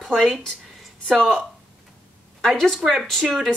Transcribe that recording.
Plate. So I just grabbed two to